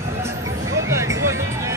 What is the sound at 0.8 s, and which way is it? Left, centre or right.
Music, right.